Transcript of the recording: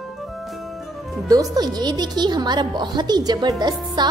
दोस्तों ये देखिए हमारा बहुत ही जबरदस्त सा।